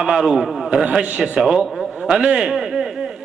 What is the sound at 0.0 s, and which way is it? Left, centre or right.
Speech, centre.